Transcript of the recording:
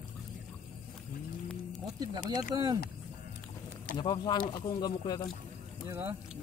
Motif nggak kelihatan. Ya apa-apa, aku nggak mau kelihatan. Iya kah?